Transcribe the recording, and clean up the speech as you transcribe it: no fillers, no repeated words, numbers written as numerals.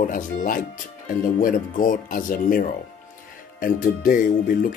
As light and the Word of God as a mirror. And today we'll be looking